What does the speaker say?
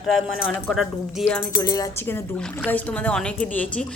মানে অনেক কটা ডুব দিয়ে আমি চলে যাচ্ছি, কিন্তু ডুব গাইস তোমাদের অনেকে দিয়েছি।